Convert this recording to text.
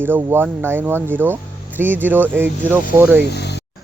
01910308048।